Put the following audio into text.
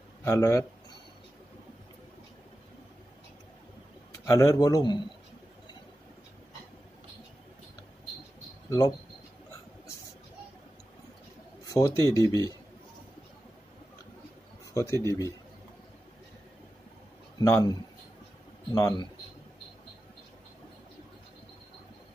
Alert volume -40 dB 40 dB. None, none.